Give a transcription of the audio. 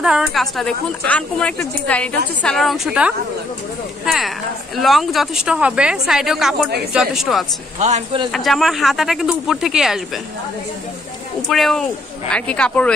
অসাধারণ কাজটা দেখুন, আনকমন একটা ডিজাইন। এটা হচ্ছে সালোয়ার অংশটা, হ্যাঁ লং যথেষ্ট হবে, সাইডেও কাপড় যথেষ্ট আছে। আর জামার হাতাটা কিন্তু উপর থেকেই আসবে, উপরেও আর কি কাপড় রয়েছে।